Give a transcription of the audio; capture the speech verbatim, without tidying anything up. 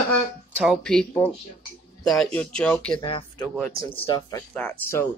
Tell people that you're joking afterwards and stuff like that. So.